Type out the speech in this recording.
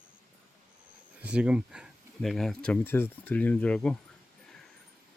지금 내가 저 밑에서 들리는 줄 알고.